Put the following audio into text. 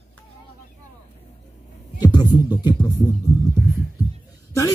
Qué profundo, qué profundo.